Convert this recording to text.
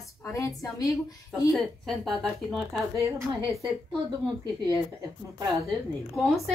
Parentes e amigos. Estou sentado aqui numa cadeira, mas recebo todo mundo que vier, é um prazer mesmo. Com certeza.